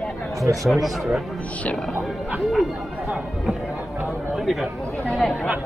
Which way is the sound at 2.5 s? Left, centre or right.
Centre.